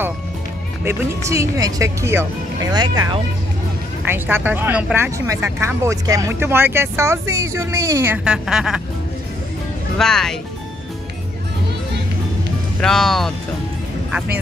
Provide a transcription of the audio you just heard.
Ó. Bem bonitinho, gente, aqui, ó. Bem legal. A gente tá atrás de comer um pratinho, mas acabou. Diz que é muito bom e que é sozinho, Julinha. Vai. Pronto. As meninas.